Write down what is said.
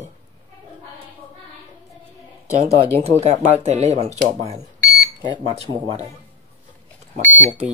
ចឹងតើយើងធ្វើការបើកតេឡេបានភ្ជាប់បានហេបាត់ឈ្មោះបាត់ហើយបាត់ឈ្មោះពី។